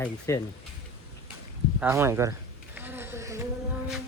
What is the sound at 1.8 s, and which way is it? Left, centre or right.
Bee, centre.